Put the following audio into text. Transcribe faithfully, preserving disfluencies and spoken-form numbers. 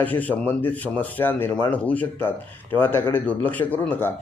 संबंधित समस्या निर्माण होऊ शकतात, तेव्हा त्याकडे दुर्लक्ष करू नका.